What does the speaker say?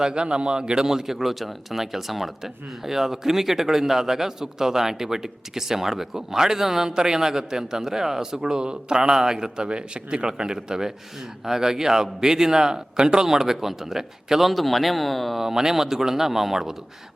ಆದಾಗ ನಮ್ಮ ಗಿಡಮೂಲಿಕೆಗಳು ಚೆನ್ನಾಗಿ ಕೆಲಸ ಮಾಡುತ್ತೆ. ಅದು ಕ್ರಿಮಿಕೀಟಗಳಿಂದ ಆದಾಗ ಸೂಕ್ತವಾದ ಆಂಟಿಬಯೋಟಿಕ್ ಚಿಕಿತ್ಸೆ ಮಾಡಬೇಕು. ಮಾಡಿದ ನಂತರ ಏನಾಗುತ್ತೆ ಅಂತಂದರೆ, ಹಸುಗಳು ತ್ರಾಣ ಆಗಿರ್ತವೆ, ಶಕ್ತಿ ಕಳ್ಕೊಂಡಿರ್ತವೆ. ಹಾಗಾಗಿ ಆ ಬೇದಿನ ಕಂಟ್ರೋಲ್ ಮಾಡಬೇಕು ಅಂತಂದರೆ ಕೆಲವೊಂದು ಮನೆ ಮನೆ ಮದ್ದುಗಳನ್ನು ನಾವು ಮಾಡ್ಬೋದು.